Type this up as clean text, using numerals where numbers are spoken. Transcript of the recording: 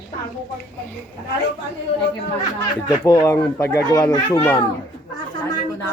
Ito po ang paggagawa ng suman.